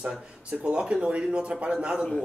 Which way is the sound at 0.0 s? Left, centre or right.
Right.